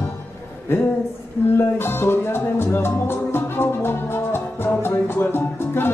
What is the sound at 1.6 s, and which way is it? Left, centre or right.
Music, left.